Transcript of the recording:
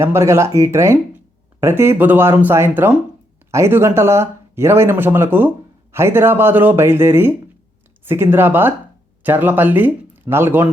Number గల ఈ train ప్రతి బుధవారం సాయంత్రం 5:20 హైదరాబాదులో బయలుదేరి సికింద్రాబాద్, చర్లపల్లి, నల్గొండ.